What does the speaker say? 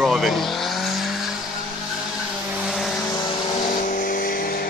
Driving.